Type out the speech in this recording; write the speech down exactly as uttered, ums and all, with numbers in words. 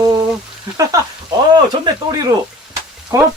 어, 좋네, 또리로. 고맙다.